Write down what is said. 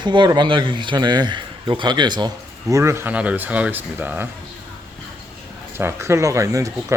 푸바오를 만나기 전에 이 가게에서 물 하나를 사가겠습니다. 자, 컬러가 있는지 볼까요?